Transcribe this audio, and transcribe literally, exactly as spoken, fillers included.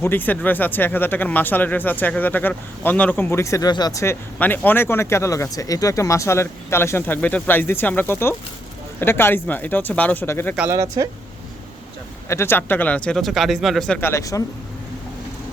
বুটিক্সের ড্রেস আছে এক হাজার টাকার, মাশালের ড্রেস আছে এক হাজার টাকার, অন্যরকম বুটিক্সের ড্রেস আছে, মানে অনেক অনেক ক্যাটালগ আছে। এটা একটা মাশালের কালেকশন থাকবে। এটার প্রাইস দিচ্ছি আমরা কত? এটা কারিজমা, এটা হচ্ছে বারোশো টাকা। এটা কালার আছে, এটা চারটা কালার আছে। এটা হচ্ছে কারিজমা ড্রেসের কালেকশন।